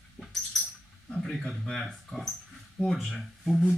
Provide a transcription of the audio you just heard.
Наприклад, БК. Отже, побудова.